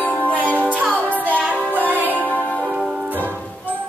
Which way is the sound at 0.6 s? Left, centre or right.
Right.